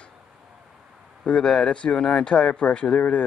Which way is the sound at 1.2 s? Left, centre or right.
Left.